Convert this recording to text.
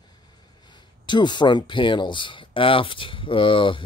Two front panels. Aft,